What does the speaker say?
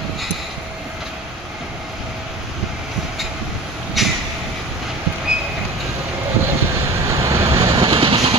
(no speech)